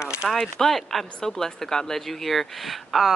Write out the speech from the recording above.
Outside, but I'm so blessed that God led you here.